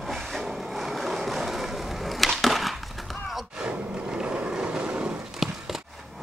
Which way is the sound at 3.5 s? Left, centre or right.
Centre.